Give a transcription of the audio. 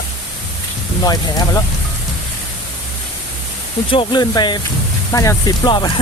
รอยแผลมาแล้ว คุณโชคลื่นไปน่าจะ10 รอบ